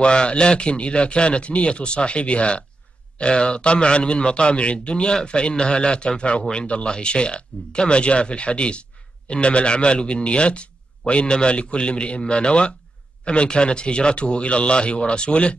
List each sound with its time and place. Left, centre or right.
0.0 s a man's voice: left